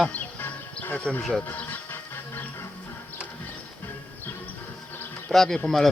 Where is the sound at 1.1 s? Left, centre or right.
Centre.